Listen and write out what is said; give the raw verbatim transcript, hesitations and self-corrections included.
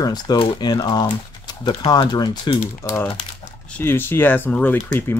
Though in um The Conjuring two, uh, she she has some really creepy